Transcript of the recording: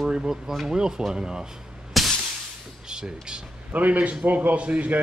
Worry about the fucking wheel flying off. Sakes. Let me make some phone calls to these guys.